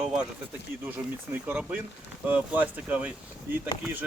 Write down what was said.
Зауважити такий дуже міцний карабин пластиковий і такий же.